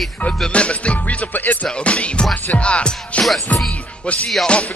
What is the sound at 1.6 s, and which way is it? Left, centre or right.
Music, left.